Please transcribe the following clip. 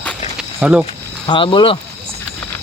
Hello. હા, બોલો.